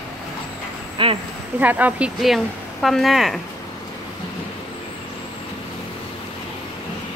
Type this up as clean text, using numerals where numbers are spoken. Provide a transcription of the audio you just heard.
อ่ะพี่ทัศน์เอาพริกเรียงคว่ำหน้า